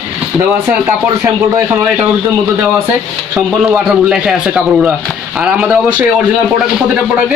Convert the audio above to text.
দেওয়া আছে। আর কাপড়ের স্যাম্পলটা এখানে এটার মধ্যে দেওয়া আছে, সম্পূর্ণ ওয়াটারপ্রুফ লেখা আছে কাপড়গুলো। আর আমাদের অবশ্যই অরিজিনাল প্রোডাক্ট, প্রতিটা প্রোডাক্টে।